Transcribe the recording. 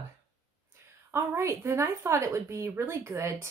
All right, then I thought it would be really good